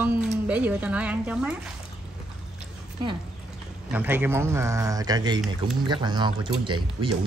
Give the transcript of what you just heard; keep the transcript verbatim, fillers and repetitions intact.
Con bẻ dừa cho nội ăn cho mát nha. Em thấy cái món uh, cà ri này cũng rất là ngon cô chú anh chị. Ví dụ.